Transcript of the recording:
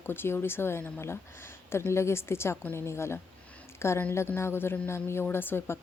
चाकूची एवढी सवय आहे ना मला, तर लगेच ते चाकूने निघालं. कारण लग्ना अगोदर ना मी एवढा स्वयंपाक.